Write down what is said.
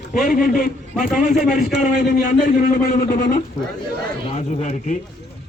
కోరుకుంటూ మా సమస్య పరిష్కారం అయితే మీ అందరికీ రుణపడి ఉంటామన్నా. రాజు గారికి.